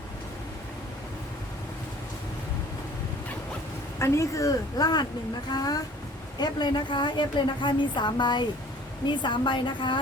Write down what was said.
อันนี้คือรหัสหนึ่งนะคะ F เลยนะคะ F เลยนะคะ มี3ใบ มี3ใบนะคะ